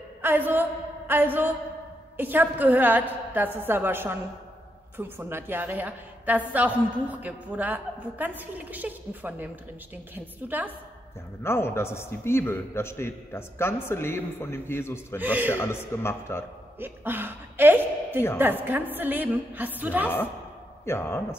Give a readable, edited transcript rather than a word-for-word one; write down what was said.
Also, ich habe gehört, das ist aber schon 500 Jahre her, dass es auch ein Buch gibt, wo ganz viele Geschichten von dem drinstehen. Kennst du das? Ja, genau, das ist die Bibel. Da steht das ganze Leben von dem Jesus drin, was er alles gemacht hat. Oh, echt? Ja. Das ganze Leben? Hast du das? Ja, das